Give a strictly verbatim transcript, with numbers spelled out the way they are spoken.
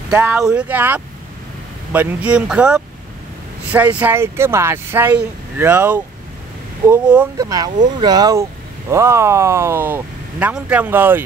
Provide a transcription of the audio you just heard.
Cao huyết áp, bệnh viêm khớp, say say cái mà say rượu, uống uống cái mà uống rượu, oh, nóng trong người.